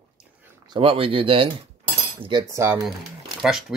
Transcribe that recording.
So what we do then is get some crushed